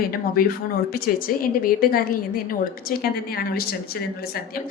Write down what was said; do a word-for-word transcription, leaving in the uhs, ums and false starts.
എന്റെ mobile phone ഒളിപ്പിച്ച് വെച്ച് എന്റെ വീട്ടുകാരിൽ നിന്ന് എന്നെ ഒളിപ്പിച്ച് വെക്കാൻ തന്നെയാണ് അവൾ ശ്രമിച്ചത് എന്നുള്ള സത്യം.